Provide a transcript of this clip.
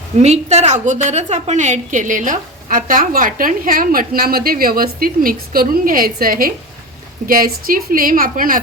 मीठ तर अगोदरच आपण ॲड केलेलं. आता वाटण ह्या मटणामध्ये व्यवस्थित मिक्स करून घ्यायचं आहे. गॅसची फ्लेम आपण.